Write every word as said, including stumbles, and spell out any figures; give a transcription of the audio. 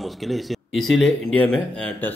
मुश्किल है। इसी इसीलिए इंडिया में टेस्ट।